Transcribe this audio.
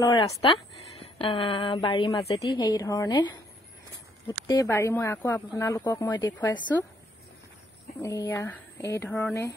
ৰাস্তা বাৰীৰ মাজেদি এই ধৰণে গোটেই বাৰী মই আকৌ আপোনালোকক মই দেখুৱাইছোঁ। এয়া এই ধৰণে।